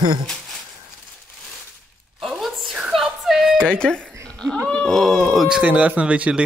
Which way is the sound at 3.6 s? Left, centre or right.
Centre.